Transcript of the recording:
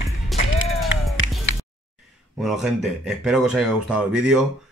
Bueno, gente, espero que os haya gustado el vídeo.